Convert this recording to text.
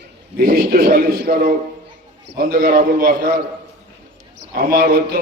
বিশিষ্ট সালিশকারক খন্দকার আবুল বাশার আমার অত্যন্ত।